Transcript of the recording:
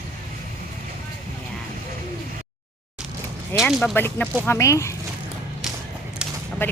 Ayan. Ayan, babalik na po kami. Babalik.